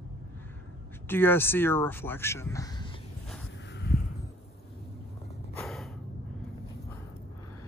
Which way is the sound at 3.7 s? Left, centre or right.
Left.